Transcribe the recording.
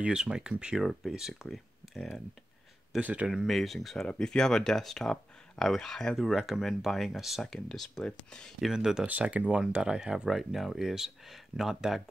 Use my computer basically, and this is an amazing setup. If you have a desktop, I would highly recommend buying a second display, even though the second one that I have right now is not that.